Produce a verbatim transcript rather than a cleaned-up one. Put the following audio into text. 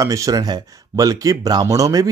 मिश्रण है, बल्कि ब्राह्मणों में भी।